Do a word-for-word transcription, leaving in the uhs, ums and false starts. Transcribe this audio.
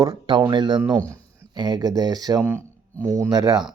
ടൗണിൽ നിന്നും ഏകദേശം മൂന്നര.